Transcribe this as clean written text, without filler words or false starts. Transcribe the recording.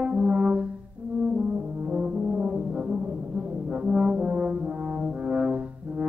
(no speech)